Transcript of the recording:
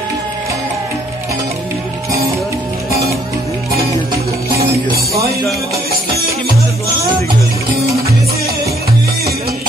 Kim ısırdı onu?